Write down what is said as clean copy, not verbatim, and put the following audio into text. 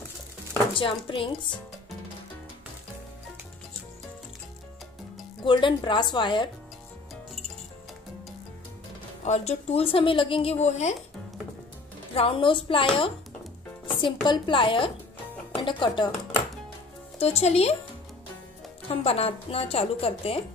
Jump rings, golden brass wire, और जो tools हमें लगेंगे वो है round nose plier, simple plier and a cutter. तो चलिए हम बनाना चालू करते हैं।